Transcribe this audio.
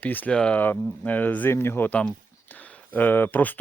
Після зимнього там простою.